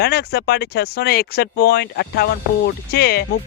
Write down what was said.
ગણક સપાટી 661.58 ફૂટ છે.